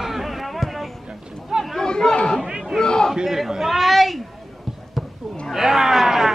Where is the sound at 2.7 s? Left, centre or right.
Centre.